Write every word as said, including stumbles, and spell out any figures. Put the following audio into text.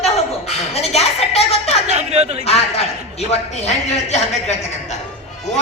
ಹೋಗು, ನನಗೆ ಯಾವ ಸಟ್ಟ ಗೊತ್ತಾಗ್ಲಿ. ಆತಾಳ, ಇವತ್ ನೀ ಹೆಂಗ್ ಹೇಳ್ತಿ ಹಂಗ ಕೇಳ್ತೇನೆ ಅಂತ.